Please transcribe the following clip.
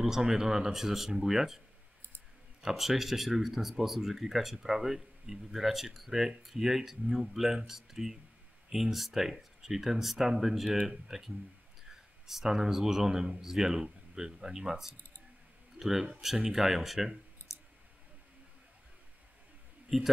Uruchomię, to ona tam się zacznie bujać. A przejścia się robi w ten sposób, że klikacie prawy i wybieracie Create New Blend Tree in State. Czyli ten stan będzie takim stanem złożonym z wielu jakby animacji, które przenikają się. I